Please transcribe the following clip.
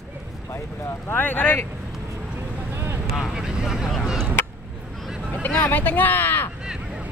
Baik, Karim. Main tengah, main tengah.